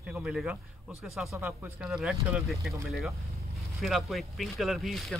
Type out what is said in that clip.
को मिलेगा। उसके साथ साथ आपको इसके अंदर रेड कलर देखने को मिलेगा। फिर आपको एक पिंक कलर भी इसके